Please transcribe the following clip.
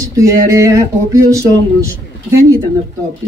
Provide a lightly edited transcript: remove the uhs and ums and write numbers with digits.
Του ιερέα, ο οποίος όμως δεν ήταν αυτόπτης.